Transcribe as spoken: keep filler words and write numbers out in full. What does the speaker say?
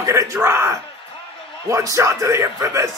It dry. One shot to the infamous.